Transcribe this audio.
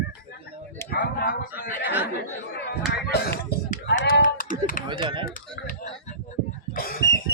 मजा नाही.